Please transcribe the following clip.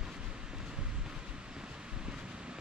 (no speech)